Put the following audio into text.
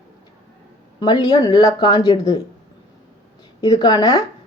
மல்லியும் நல்லா காஞ்சிடுது. இதுக்கான.